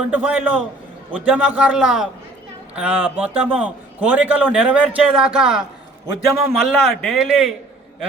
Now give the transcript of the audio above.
25లో ఉద్యమకారుల మొత్తము కోరికలు నెరవేర్చేదాకా ఉద్యమం మళ్ళా డైలీ.